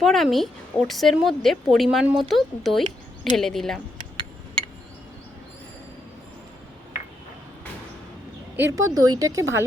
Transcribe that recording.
পর আমি ওটসের মধ্যে পরিমাণ মতো দই ঢেলে দিলাম। এরপর দইটাকে ভালো